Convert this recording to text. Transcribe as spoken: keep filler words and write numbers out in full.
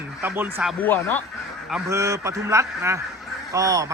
ตำบลสาบัวเนาะอำเภอปทุมรัฐนะ ก็